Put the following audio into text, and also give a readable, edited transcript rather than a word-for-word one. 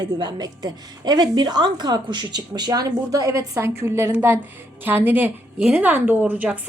Güvenmekti. Evet, bir anka kuşu çıkmış. Yani burada evet sen küllerinden kendini yeniden doğuracaksın.